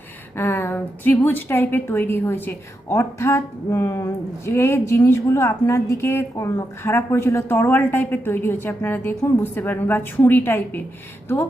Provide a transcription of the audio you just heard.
ত্রিভুজ টাইপের তৈরি হয়েছে। অর্থাৎ যে জিনিসগুলো আপনার দিকে খারাপ করেছিল, তরোয়াল টাইপের তৈরি হয়েছে, আপনারা দেখুন বুঝতে পারবেন, বা ছুরি টাইপের। তো।